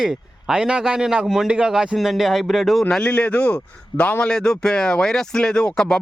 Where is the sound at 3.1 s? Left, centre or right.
Centre.